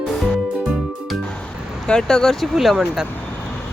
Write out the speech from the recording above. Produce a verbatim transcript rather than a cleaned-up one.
ह्या टगरची फुलं म्हणतात.